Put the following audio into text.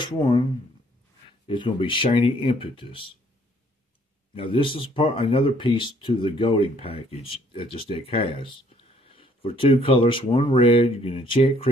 One is going to be Shiny Impetus. Now this is another piece to the goading package that this deck has. For two colors, one red, you can enchant